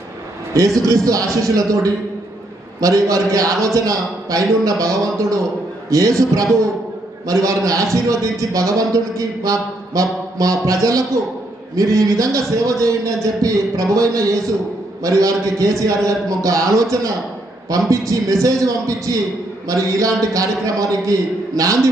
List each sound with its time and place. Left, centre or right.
0.5 s a man's voice: right